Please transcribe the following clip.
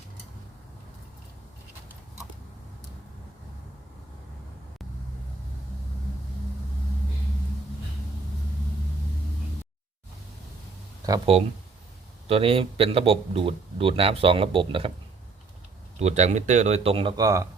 ครับผม ตัวนี้เป็นระบบดูดน้ำสองระบบนะครับ ดูดจากมิเตอร์โดยตรงแล้วก็